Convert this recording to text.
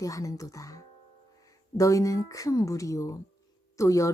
하는도다. 너희는 큰 무리요 또.